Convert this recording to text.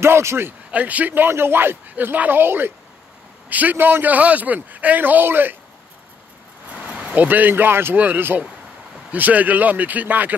Adultery and cheating on your wife is not holy. Cheating on your husband ain't holy. Obeying God's word is holy. He said, you love me, keep my